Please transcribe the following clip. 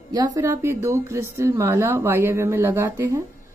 या फिर आप ये दो क्रिस्टल माला वायव्य में लगाते हैं।